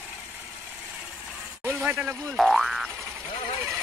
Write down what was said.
বল ভাই, তাহলে বল।